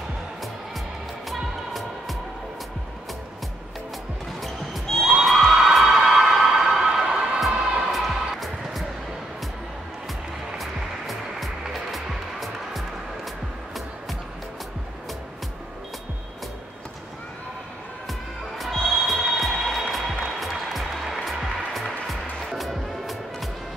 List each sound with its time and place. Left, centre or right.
1.3 s music: centre
4.4 s basketball bounce: centre
5.1 s a sound: centre
7.5 s music: right
7.9 s music: centre
10.6 s music: centre
18.6 s music: centre